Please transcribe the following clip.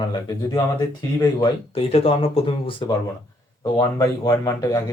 লাগবে। যদিও আমাদের 3 বাই ওয়াই, তো এটা তো আমরা প্রথমে বুঝতে পারবো না, তো 1 বাই ওয়াই মানটা আগে।